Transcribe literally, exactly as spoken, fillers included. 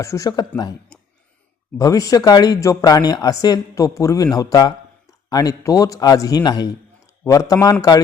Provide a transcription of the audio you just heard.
असू शकत नाही. भविष्यकाळी जो प्राणी असेल तो पूर्वी नव्हता आणि तोच आजही नाही. वर्तमानकाळी.